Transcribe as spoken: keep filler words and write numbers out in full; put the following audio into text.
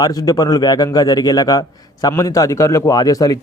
పారిశుద్ధ్య పనులు వేగంగా జరిగేలాగా సంబంధిత అధికారులకు ఆదేశాలు.